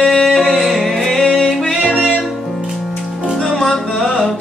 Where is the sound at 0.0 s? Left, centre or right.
Centre.